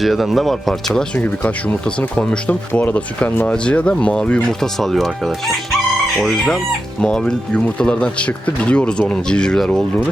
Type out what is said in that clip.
De var parçalar çünkü birkaç yumurtasını koymuştum. Bu arada Süper Naciye de mavi yumurta salıyor arkadaşlar. O yüzden mavi yumurtalardan çıktı. Biliyoruz onun civcivler olduğunu.